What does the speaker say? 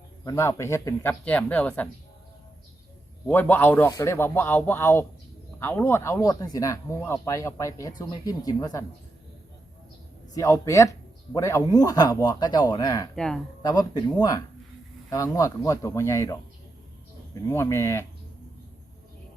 มันว่าเอาไปเฮ็ดเป็นกับแก้มเด้อว่าซั่นโอ้ยบ่เอาดอกก็เลยว่าบ่เอาบ่เอา เอาโลดเอาโลดจังซี่นะหมู่เอาไปเอาไปไปเฮ็ดซุแม่พิมพ์กินว่าซั่นสิเอาเป็ดบ่ได้เอางัวบอกกับเจ้านะ จ้ะ แต่ว่ามันเป็นงัวแต่ว่างัวกับงัวตัวบ่ใหญ่ดอก เป็นงัวแม่